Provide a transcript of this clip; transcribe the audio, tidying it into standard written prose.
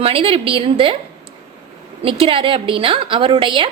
மனிதர் இப்படி இருந்து நிற்கிறாரு அப்படின்னா அவருடைய